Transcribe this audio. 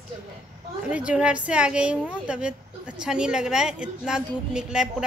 अभी जोरहाट से आ गई हूँ, तबीयत अच्छा नहीं लग रहा है, इतना धूप निकला है पूरा।